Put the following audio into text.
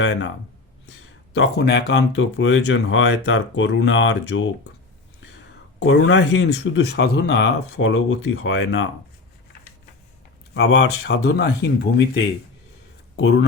যায় না। তখন একান্ত প্রয়োজন হয় তার করুণার যোগ। করুণাহীন শুধু সাধনা ফলবতী হয় না, আবার সাধনাহীন ভূমিতে করুণা।